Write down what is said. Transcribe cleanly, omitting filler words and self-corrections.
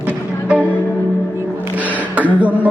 그건.